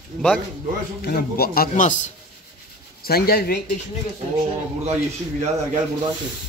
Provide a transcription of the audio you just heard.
Bak. Böyle çok güzel Kanka, akmaz. Sen gel renk değişimini göster. Oo, burada yeşil birader, gel buradan çek.